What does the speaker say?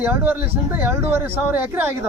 2.5 ಲಕ್ಷದಿಂದ 2,500 ಎಕರೆ ಆಗಿದೆ.